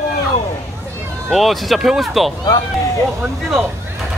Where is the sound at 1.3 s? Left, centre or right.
Centre.